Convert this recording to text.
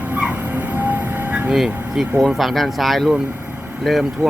นี่ขี้โคลนฝั่งด้านซ้ายเริ่มท่วม